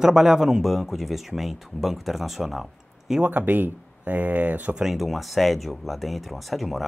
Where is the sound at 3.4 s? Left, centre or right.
Right.